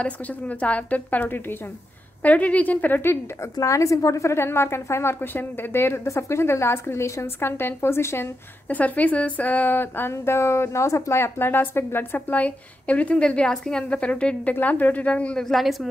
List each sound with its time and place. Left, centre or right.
0.0 s a woman's voice: left
1.2 s speech: left
2.2 s a woman's voice: left
3.5 s a woman's voice: left
6.0 s a woman's voice: left
8.6 s a woman's voice: left
10.1 s a woman's voice: left
12.3 s a woman's voice: left
15.3 s a woman's voice: centre